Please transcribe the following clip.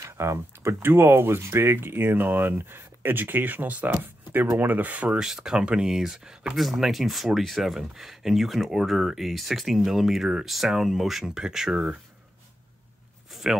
But Dual was big in on educational stuff. They were one of the first companies, like this is 1947, and you can order a 16 millimeter sound motion picture film.